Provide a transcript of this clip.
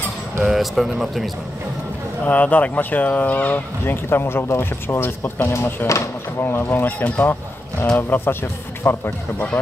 Z pełnym optymizmem. Darek, macie dzięki temu, że udało się przełożyć spotkanie, macie wolne święta. Wracacie w czwartek chyba, tak?